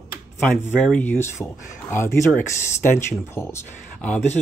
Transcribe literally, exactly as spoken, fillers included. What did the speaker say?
Find very useful. Uh, these are extension poles. Uh, this is